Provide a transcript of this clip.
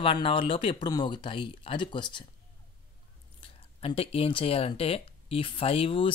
1 hour లోపు ఎప్పుడు మోగుతాయి, అది క్వశ్చన్. అంటే ఏం చేయాలంటే ఈ 5,